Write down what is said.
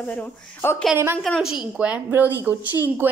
Ok, ne mancano 5, ve lo dico, 5.